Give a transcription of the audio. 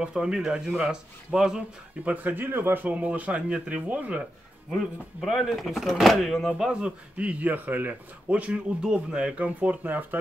Автомобиле один раз базу и подходили, вашего малыша не тревожа, вы брали и вставляли ее на базу и ехали. Очень удобная и комфортная.